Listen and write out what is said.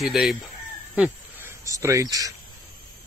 Si Dave. Strange.